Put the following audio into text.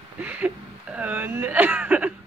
Oh no.